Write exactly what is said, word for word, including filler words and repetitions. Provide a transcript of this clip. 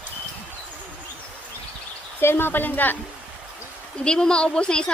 So yan mga palangga, hindi mo maubos ng isa.